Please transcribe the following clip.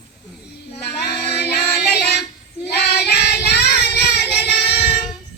La la la la la la la la la.